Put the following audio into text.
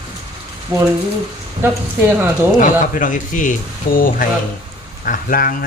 บนจักสี่ห้าถุงนี่ละ เอาครับพี่น้อง FC ปูให้ อ่ะล่าง